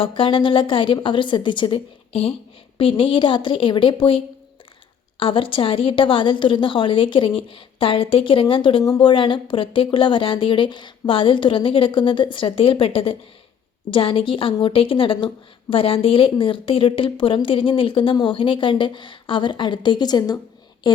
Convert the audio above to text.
ലോക്കാണെന്നുള്ള കാര്യം അവർ ശ്രദ്ധിച്ചത്. പിന്നെ ഈ രാത്രി എവിടെ പോയി? അവർ ചാരിയിട്ട വാതിൽ തുറന്ന് ഹാളിലേക്കിറങ്ങി. താഴത്തേക്കിറങ്ങാൻ തുടങ്ങുമ്പോഴാണ് പുറത്തേക്കുള്ള വരാന്തയുടെ വാതിൽ തുറന്നു കിടക്കുന്നത് ശ്രദ്ധയിൽപ്പെട്ടത്. ജാനകി അങ്ങോട്ടേക്ക് നടന്നു. വരാന്തയിലെ നേർത്ത ഇരുട്ടിൽ പുറം തിരിഞ്ഞു നിൽക്കുന്ന മോഹനെ കണ്ട് അവർ അടുത്തേക്ക് ചെന്നു.